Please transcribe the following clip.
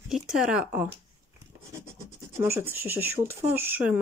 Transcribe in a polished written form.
Litera O. Może coś jeszcze się utworzy.